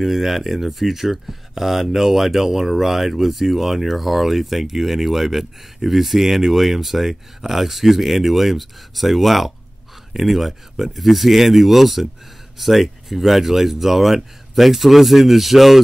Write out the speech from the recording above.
Doing that in the future. No, I don't want to ride with you on your Harley. Thank you anyway. But if you see Andy Williams say, Andy Williams, say, wow. Anyway, but if you see Andy Wilson, say congratulations. All right. Thanks for listening to the show.